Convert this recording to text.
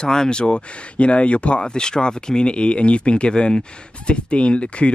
Times, or you know, you're part of the Strava community and you've been given 15 kudos.